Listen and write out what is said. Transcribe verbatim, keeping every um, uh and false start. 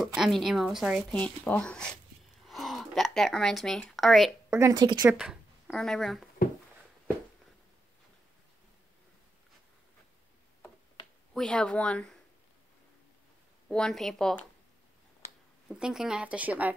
I mean ammo, sorry, paintball. That, that reminds me. Alright, we're gonna take a trip around my room. We have one. One paintball. I'm thinking I have to shoot my